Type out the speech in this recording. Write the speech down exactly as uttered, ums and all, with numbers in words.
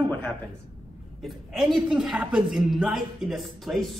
What happens? If anything happens in night in a place.